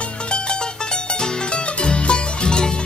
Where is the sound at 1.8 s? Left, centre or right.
Left.